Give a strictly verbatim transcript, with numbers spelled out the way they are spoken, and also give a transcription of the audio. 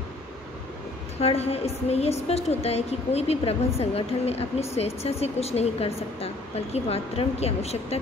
Third है, इसमें यह स्पष्ट होता है कि कोई भी प्रबंध संगठन में अपनी स्वेच्छा से कुछ नहीं कर सकता, बल्कि वातावरण की आवश्यकता।